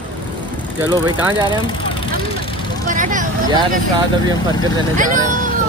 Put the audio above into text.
चलो भाई, कहाँ जा रहे हैं हम? पराठा यार साथ अभी हम बर्गर लेने जा रहे हैं।